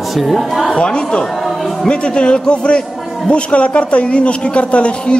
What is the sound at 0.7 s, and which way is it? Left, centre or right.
A man's voice, left.